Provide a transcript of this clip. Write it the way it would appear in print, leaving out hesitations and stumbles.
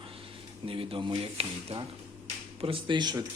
Невідомо який, так? Простий, швидкий.